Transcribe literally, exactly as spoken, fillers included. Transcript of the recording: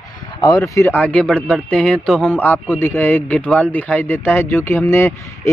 और फिर आगे बढ़ बढ़ते हैं तो हम आपको दिख, एक गेटवाल दिखाई देता है जो कि हमने।